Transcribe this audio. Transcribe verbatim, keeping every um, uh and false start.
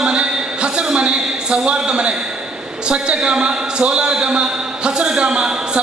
ಮನೆ, ಹಸಿರು ಮನೆ, ಸೌಹಾರ್ದ ಮನೆ, ಸ್ವಚ್ಛ ಗ್ರಾಮ, ಸೋಲಾರ್ ಗ್ರಾಮ, ಹಸಿರು ಗ್ರಾಮ.